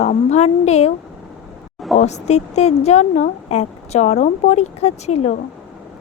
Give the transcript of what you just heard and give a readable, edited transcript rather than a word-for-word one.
ব্রহ্মাণ্ডেও অস্তিত্বের জন্য এক চরম পরীক্ষা ছিল।